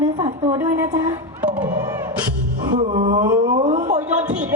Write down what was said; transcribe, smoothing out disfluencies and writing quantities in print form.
เนื้อฝากตัวด้วยนะจ๊ะ โอ้ยโยนถีบ